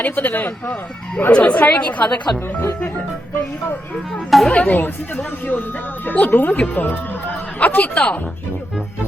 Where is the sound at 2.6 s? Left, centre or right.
Left.